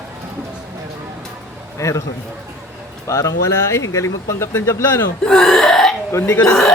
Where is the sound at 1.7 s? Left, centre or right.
Left.